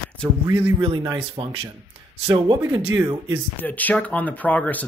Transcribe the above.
It's a really, really nice function. So what we can do is check on the progress of